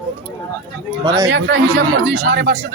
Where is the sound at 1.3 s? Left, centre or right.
Right.